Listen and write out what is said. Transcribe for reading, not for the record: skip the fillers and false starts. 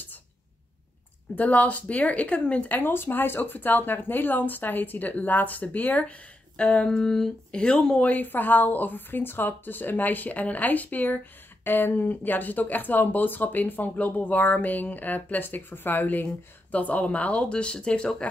The Last Bear. Ik heb hem in het Engels, maar hij is ook vertaald naar het Nederlands. Daar heet hij De Laatste Beer. Heel mooi verhaal over vriendschap tussen een meisje en een ijsbeer. En ja, er zit ook echt wel een boodschap in van global warming, plastic vervuiling, dat allemaal. Dus het heeft ook echt